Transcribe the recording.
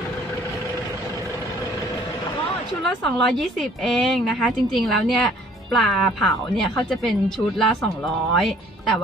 ก็ชุดละ 220 เองนะคะ จริงๆแล้วเนี่ยปลาเผาเนี่ยเขาจะเป็นชุดละ 200 แต่